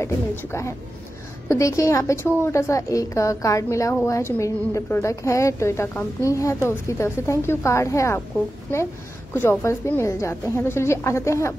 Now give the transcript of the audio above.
मिल चुका है। तो देखिए यहाँ पे छोटा सा एक कार्ड मिला हुआ है जो made in India product है, टोयोटा कंपनी है, तो उसकी तरफ से thank you card है। आपको उसमें कुछ ऑफर्स भी मिल जाते हैं। तो चलिए आ जाते हैं।